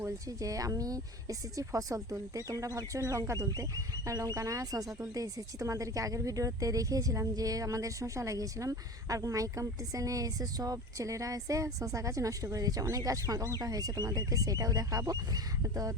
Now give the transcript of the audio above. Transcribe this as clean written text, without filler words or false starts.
বলছি যে আমি এসেছি ফসল তুলতে। তোমরা ভাবছো লঙ্কা তুলতে, লঙ্কা না, শসা তুলতে এসেছি। তোমাদেরকে আগের ভিডিওতে দেখিয়েছিলাম যে আমাদের শসা লাগিয়েছিলাম, আর মাইক কম্পিটিশানে এসে সব ছেলেরা এসে শসা গাছ নষ্ট করে দিয়েছে। অনেক গাছ ফাঁকা ফাঁকা হয়েছে, তোমাদেরকে সেটাও দেখাবো। তো।